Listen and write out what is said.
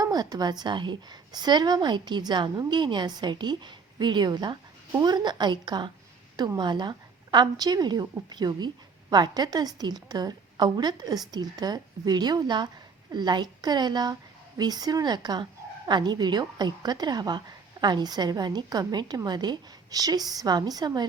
महत्त्वाचं आहे. सर्व माहिती जाणून घेण्यासाठी व्हिडिओला पूर्ण ऐका. तुम्हाला आमचे व्हिडिओ उपयोगी वाटत असतील तर, आवडत असतील तर व्हिडिओला लाईक करायला विसरू नका आणि व्हिडिओ ऐकत राहावा आणि सर्वांनी कमेंटमध्ये श्री स्वामी समर्थ.